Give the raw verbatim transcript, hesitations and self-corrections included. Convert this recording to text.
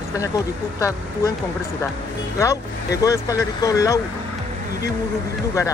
Espainiako Diputatuen Kongresura. Gaur, Hego Euskal Herriko lau hiriburu bildu gara.